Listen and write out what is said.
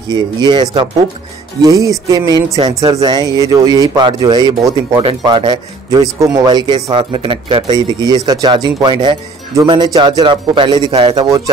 ये है इसका पुक, यही इसके मेन सेंसर्स हैं। ये जो यही पार्ट जो है ये बहुत इंपॉर्टेंट पार्ट है जो इसको मोबाइल के साथ में कनेक्ट करता है। ये देखिए, ये इसका चार्जिंग पॉइंट है। जो मैंने चार्जर आपको पहले दिखाया था वो।